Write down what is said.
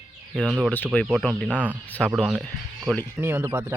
இதை வந்து உடச்சிட்டு போய் போட்டோம் அப்படின்னா சாப்பிடுவாங்க கோழி. நீ வந்து பார்த்துட்டு.